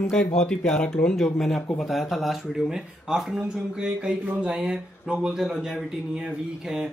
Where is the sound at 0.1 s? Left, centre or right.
Centre.